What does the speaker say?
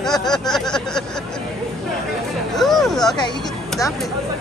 Ooh, okay, you can dump it.